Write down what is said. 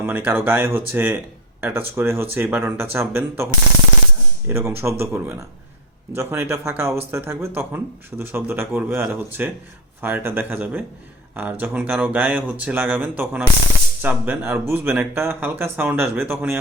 মানে কারো গায়ে হচ্ছে অ্যাটাচ করে হচ্ছে এই বাটনটা চাপবেন, তখন এরকম শব্দ করবে না। যখন এটা ফাঁকা অবস্থায় থাকবে তখন শুধু শব্দটা করবে আর হচ্ছে ফায়ারটা দেখা যাবে। আর যখন কারো গায়ে হচ্ছে লাগাবেন তখন আপনি চাপবেন আর বুঝবেন একটা হালকা সাউন্ড আসবে, তখনই।